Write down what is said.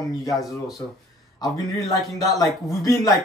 You guys as well. So I've been really liking that. Like, we've been like